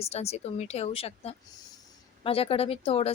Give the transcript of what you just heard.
Consistency तुम्ही ठेवू शकता. माझ्याकडं मी थोडं.